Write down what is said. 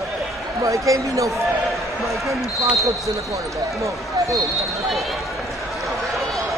Bro, it can't be no. Bro, it can't be five coaches in the corner, bro. Come on. Go. You gotta go.